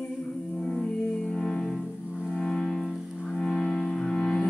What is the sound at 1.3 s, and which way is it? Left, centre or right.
Music, centre.